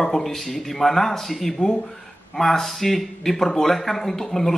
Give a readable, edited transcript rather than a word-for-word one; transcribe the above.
Kondisi di mana si ibu masih diperbolehkan untuk meneruskan.